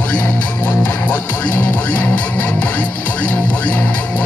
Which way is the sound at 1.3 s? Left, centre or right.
Left.